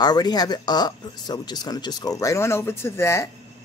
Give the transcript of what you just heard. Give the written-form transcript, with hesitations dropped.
I already have it up, so we're just going to go right on over to that.